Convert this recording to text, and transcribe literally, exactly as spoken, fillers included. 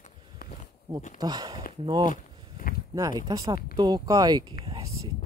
Mutta no, näitä sattuu kaikille sitten.